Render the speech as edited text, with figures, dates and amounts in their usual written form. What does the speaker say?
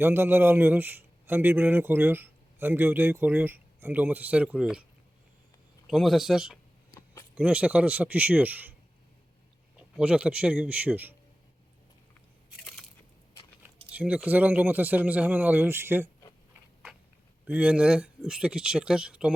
Yan dalları almıyoruz. Hem birbirlerini koruyor, hem gövdeyi koruyor, hem domatesleri koruyor. Domatesler güneşte kalırsa pişiyor. Ocakta pişer gibi pişiyor. Şimdi kızaran domateslerimizi hemen alıyoruz ki büyüyenlere üstteki çiçekler domates.